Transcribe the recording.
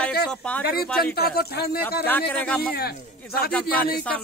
गरीब जनता को ठहरने का रहने का नहीं है, शादी ब्याह नहीं कर।